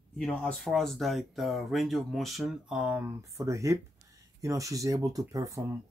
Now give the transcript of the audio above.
You know, as far as the range of motion for the hip, you know, she's able to perform.